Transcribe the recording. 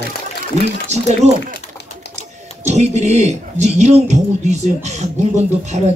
진짜로 저희들이 이제 이런 경우도 있어요. 막 물건도 팔아.